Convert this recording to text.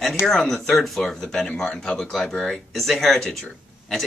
And here on the third floor of the Bennett Martin Public Library is the Heritage Room. And to